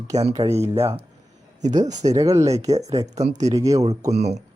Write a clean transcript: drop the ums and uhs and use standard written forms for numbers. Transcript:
കഴിയില്ല. ഇത് സിരകളിലേക്ക് രക്തം തിരികെ ഒഴുക്കുന്നു.